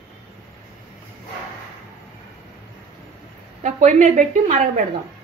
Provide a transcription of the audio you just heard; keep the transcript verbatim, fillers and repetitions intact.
పొయ్యి మీద పెట్టి మరగబెడదాం.